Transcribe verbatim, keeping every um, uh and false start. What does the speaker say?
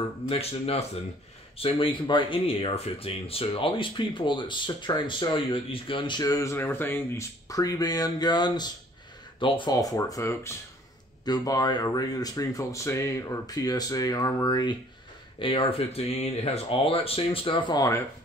Next to nothing. Same way you can buy any A R fifteen. So all these people that try and sell you at these gun shows and everything, these pre-banned guns, don't fall for it, folks. Go buy a regular Springfield Saint or P S A Armory A R fifteen. It has all that same stuff on it.